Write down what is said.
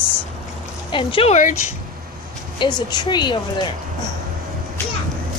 And George is a tree over there. Yeah.